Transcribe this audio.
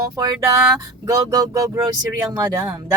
For the go, go, go grocery ang madam.